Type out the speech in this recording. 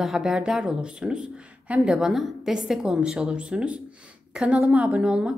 Haberdar olursunuz. Hem de bana destek olmuş olursunuz. Kanalıma abone olmak